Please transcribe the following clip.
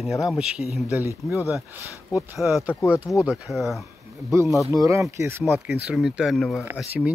Рамочки, им долить меда. Вот такой отводок был на одной рамке с маткой инструментального осеменения.